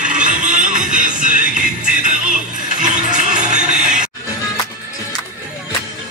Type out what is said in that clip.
Gitti de o.